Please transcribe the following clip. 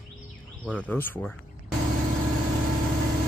What are those for?